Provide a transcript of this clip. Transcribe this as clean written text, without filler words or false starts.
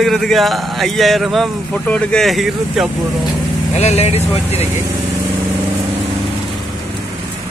எடுக்கிறதுக்கு 5000 ரூபா, போட்டோ எடுக்க 250 ரூபா. நல்ல லேடிஸ் வாட்ச் இருக்கு.